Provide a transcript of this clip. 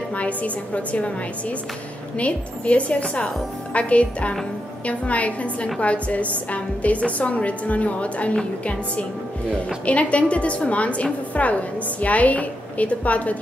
Meisies en graad 7 meisies, net wees jouself. Ek het een van my gunsteling quotes is "There's a song written on your heart only you can sing." Ja, dis En ek dink dit is vir mans en vir vrouens. Jy het 'n pad wat